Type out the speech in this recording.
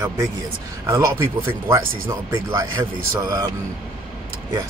How big he is. And a lot of people think Buatsi is not a big light heavy. So, yeah,